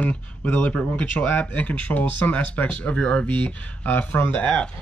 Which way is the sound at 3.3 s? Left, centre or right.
Left.